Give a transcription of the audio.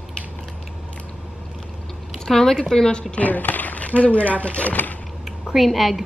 It's kind of like a Three Musketeers. It has a weird aftertaste. Cream egg.